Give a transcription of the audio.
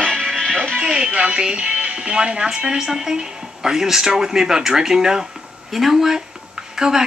Okay, Grumpy. You want an aspirin or something? Are you going to start with me about drinking now? You know what? Go back.